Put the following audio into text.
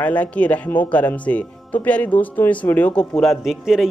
की रहमो करम से। तो प्यारे दोस्तों, इस वीडियो को पूरा देखते रहिए।